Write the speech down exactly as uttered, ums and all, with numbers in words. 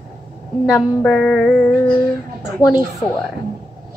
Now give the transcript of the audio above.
Number twenty-four.